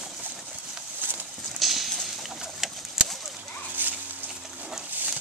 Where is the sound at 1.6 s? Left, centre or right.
Centre.